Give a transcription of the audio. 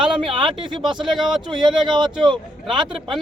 మీ RTC బస్సులే కావచ్చు, ఏదే కావచ్చు, రాత్రి 12.